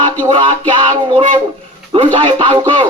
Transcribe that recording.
Tripura, Kiang, Murung, Lushai, Tangko.